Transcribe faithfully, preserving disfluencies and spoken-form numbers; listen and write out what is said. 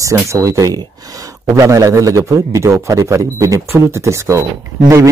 सिगां सहैग्रोयो। अब्ला नायलांदो लोगोफोर, भिडिअ फारि फारि बेनि फुल डिटेल्सखौ। नैबे।